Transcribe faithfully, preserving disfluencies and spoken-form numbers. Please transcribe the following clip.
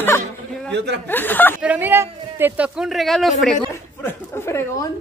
Y otra. Pero mira, te tocó un regalo fregón. Fregón.